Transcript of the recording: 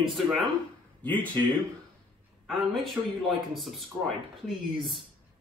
Instagram, YouTube, and make sure you like and subscribe, please.